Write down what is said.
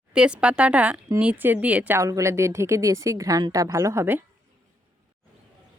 তেজপাতাটা নিচে দিয়ে চাউলগুলো দিয়ে ঢেকে দিয়েছি, ঘ্রাণটা ভালো হবে।